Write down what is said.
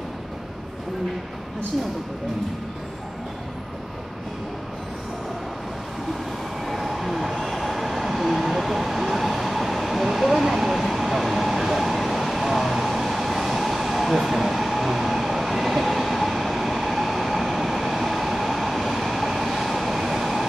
橋のとこで。うん。喜ばないよね。ですね。